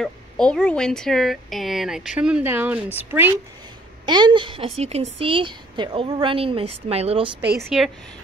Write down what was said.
Over winter, and I trim them down in spring, and as you can see, they're overrunning my little space here.